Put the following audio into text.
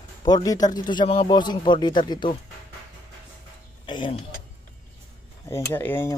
4D32 siya mga bossing, 4D32. Ayan. Ayan siya, ayan yung